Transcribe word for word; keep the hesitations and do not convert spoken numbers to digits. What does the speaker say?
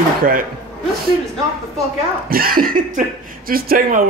Crack. This dude is knocked the fuck out. Just take my.